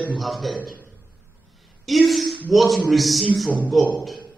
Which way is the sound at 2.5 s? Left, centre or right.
Centre.